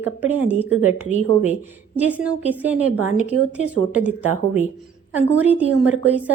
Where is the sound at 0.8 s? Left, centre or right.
Left.